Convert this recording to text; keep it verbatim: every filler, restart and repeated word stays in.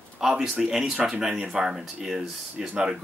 Obviously, any strontium ninety in the environment is, is not a